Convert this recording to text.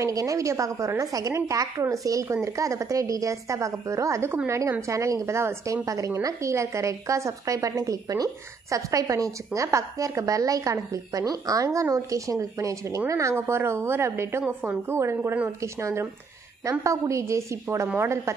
இன்றைக்கி என்ன வீடியோ பார்க்க போகிறோம்னா, second hand tractor ஒன்று சேலுக்கு வந்திருக்கு. அதை பற்றின டீட்டெயில்ஸ் தான் பார்க்க போகிறோம். அதுக்கு முன்னாடி நம்ம சேனல் நீங்கள் இப்போ தான் ஃபஸ்ட் டைம் பார்க்குறீங்கன்னா கீழே இருக்க red colour subscribe பட்டனை கிளிக் பண்ணி சப்ஸ்கிரைப் பண்ணி வச்சுக்கோங்க. பக்கத்தில் இருக்க பெல் ஐக்கானை கிளிக் பண்ணி ஆல்கா நோட்டிஃபிகேஷன் கிளிக் பண்ணி வச்சுக்கிட்டிங்கன்னா நாங்கள் போடுற ஒவ்வொரு அப்டேட்டும் உங்கள் ஃபோனுக்கு உடனுக்குடன் நோட்டிஃபிகேஷன் வந்துடும். நம்ம பார்க்கக்கூடிய ஜேசிபியோட மாடல்.